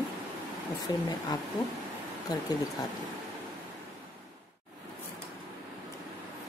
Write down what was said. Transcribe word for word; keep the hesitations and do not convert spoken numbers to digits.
और फिर मैं आपको करके दिखाती हूँ।